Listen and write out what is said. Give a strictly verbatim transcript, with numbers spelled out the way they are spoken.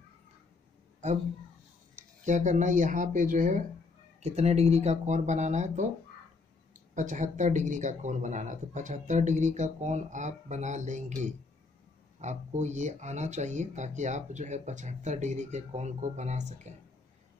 अब क्या करना है, यहाँ पे जो है कितने डिग्री का कोण बनाना है, तो पचहत्तर डिग्री का कोण बनाना है। तो पचहत्तर डिग्री का कोण आप बना लेंगे, आपको ये आना चाहिए ताकि आप जो है पचहत्तर डिग्री के कोण को बना सकें।